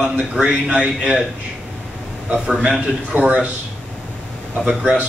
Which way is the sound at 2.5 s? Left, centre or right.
Centre.